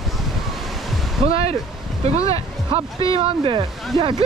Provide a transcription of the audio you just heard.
唱えるということで、ハッピーマンデー逆。